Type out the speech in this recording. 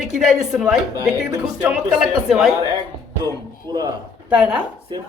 কি দেয় দিচ্ছেন ভাই? দেখতে কিন্তু খুব চমৎকার লাগতেছে ভাই। একদম পুরা। তাই না? সেম।